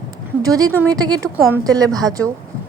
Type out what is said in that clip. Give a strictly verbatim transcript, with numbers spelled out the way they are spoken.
যদি তুমি এটাকে একটু কম তেলে ভাজো।